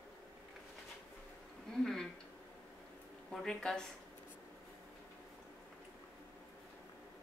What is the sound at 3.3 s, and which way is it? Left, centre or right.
Speech, centre.